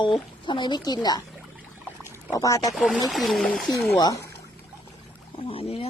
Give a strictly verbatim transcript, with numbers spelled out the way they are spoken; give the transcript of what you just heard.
ทำไมไม่กินอ่ะ ปอปลาตะกรมไม่กินขี้วัว ประมาณนี้นะ